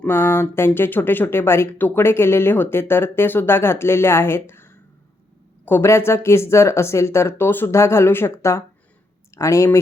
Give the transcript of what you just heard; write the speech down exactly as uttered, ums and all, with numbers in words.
त्यांचे छोटे छोटे बारीक तुकडे केलेले होते, तर ते सुद्धा घातलेले आहेत. खोबऱ्याचा किस जर असेल तर तो सुद्धा घालू शकता. आणि.